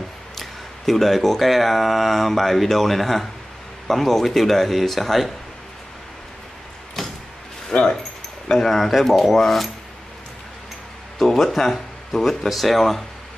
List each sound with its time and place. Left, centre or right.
0.4 s speech: centre
7.0 s vehicle: centre
7.7 s speech: centre
11.1 s speech: centre